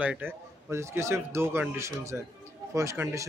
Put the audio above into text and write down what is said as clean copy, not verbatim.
Light है और इसकी सिर्फ दो कंडीशंस है। First condition.